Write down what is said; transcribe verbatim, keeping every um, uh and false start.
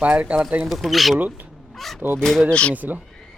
পায়ের কালারটা কিন্তু খুবই হলুদ। তো বের হয়ে যেতে নিছিল।